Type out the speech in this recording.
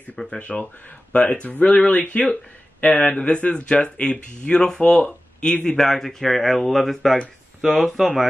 Superficial. But it's really, really cute. And this is just a beautiful, easy bag to carry. I love this bag so, so much.